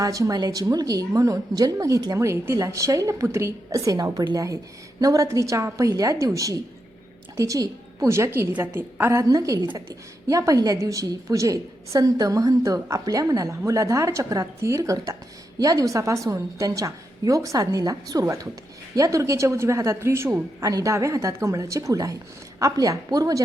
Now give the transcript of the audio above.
हिमालयाची मुलगी म्हणून जन्म घेतल्यामुळे तिला शैलपुत्री असे नाव पडले आहे. नवरात्रीच्या पहिल्या दिवशी तिची पूजा केली जाते, आराधना केली जाते. या पहिल्या दिवशी पूजेत संत महंत आपल्या मनाला मुलाधार चक्रात स्थिर करतात. या दिवसापासून त्यांच्या योग साधनेला सुरुवात होते. या दुर्गेच्या उजव्या हातात त्रिशूळ आणि डाव्या हातात कमळाचे फूल आहे. आपल्या पूर्वजन्म.